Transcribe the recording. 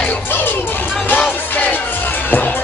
Walk.